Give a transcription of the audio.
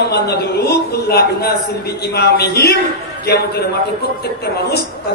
কিয়ামতের মাঠে প্রত্যেকটা মানুষ।